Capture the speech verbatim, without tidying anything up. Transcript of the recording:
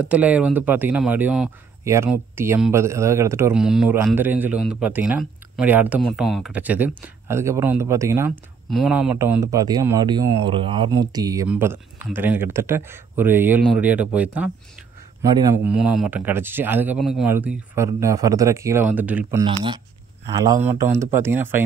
அடுத்த லேயர் வந்து பார்த்திங்கன்னா மறுபடியும் இரநூத்தி எண்பது, அதாவது கிட்டத்தட்ட ஒரு முந்நூறு அந்த ரேஞ்சில் வந்து பார்த்திங்கன்னா மறுபடியும் அடுத்த மட்டம் கிடச்சிது. அதுக்கப்புறம் வந்து பார்த்திங்கன்னா மூணாம் மட்டம் வந்து பார்த்திங்கன்னா மறுபடியும் ஒரு அறுநூற்றி எண்பது அந்த ரேஞ்சு கிட்டத்தட்ட ஒரு ஏழ்நூறு அடியாட்ட போய் தான் மறுபடியும் நமக்கு மூணாவது மட்டம் கிடச்சிச்சு. அதுக்கப்புறம் நமக்கு மறுபடியும் ஃபர் ஃபர்தராக கீழே வந்து ட்ரில் பண்ணாங்க. நாலாவது மட்டம் வந்து பார்த்திங்கன்னா ஃபைவ்.